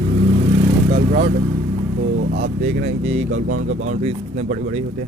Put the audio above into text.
Golf ground. तो आप देख रहे हैं कि गोल्फ ग्राउंड का बाउंड्रीज कितने बड़े बड़े होते हैं।